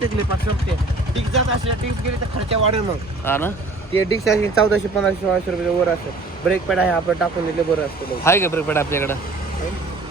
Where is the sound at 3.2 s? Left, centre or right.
Centre.